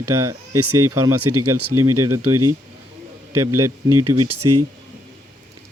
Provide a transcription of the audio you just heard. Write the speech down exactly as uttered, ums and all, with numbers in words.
এটা ACI pharmaceuticals লিমিটেডের তৈরি ট্যাবলেট নিউট্রিভিট সি।